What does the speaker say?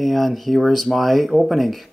And here is my opening.